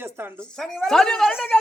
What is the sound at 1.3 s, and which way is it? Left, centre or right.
Speech, left.